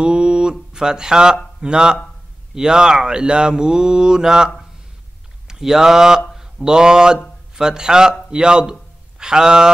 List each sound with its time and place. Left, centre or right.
0.0 s mantra: centre
5.5 s mantra: centre
6.3 s speech: centre
7.5 s mantra: centre